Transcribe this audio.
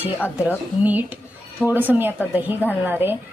अद्रक, मीठ, थोडंसं मी आता दही घालणार आहे.